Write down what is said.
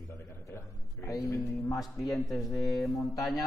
Y la de carretera, Hay más clientes de montaña.